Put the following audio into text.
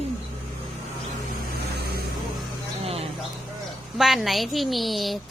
บ้านไหนที่มี